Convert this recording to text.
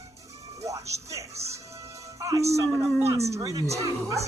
Watch this. I summon a monster in attack position.